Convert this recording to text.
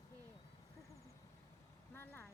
เทศ มาหลาย